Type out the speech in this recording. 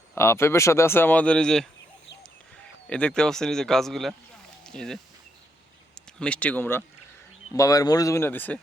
পেঁপের সাথে আছে আমাদের এই যে, এই দেখতে পাচ্ছেন এই যে গাছগুলা, এই যে মিষ্টি কুমড়া, বাবার মরিচ বুনা দিছে।